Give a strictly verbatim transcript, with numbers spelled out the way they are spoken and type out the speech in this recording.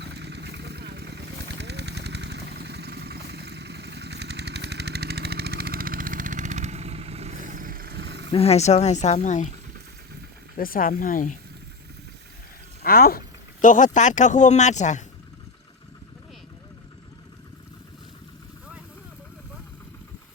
หนึ่งไห้สองไห้สามไห้ หรือสามไห้ เอาตัวเขาตัดเขาคือว่ามัดสะ